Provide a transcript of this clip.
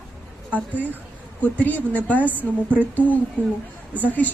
А тих, котрі в небесному притулку захищають.